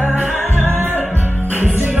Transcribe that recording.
Y si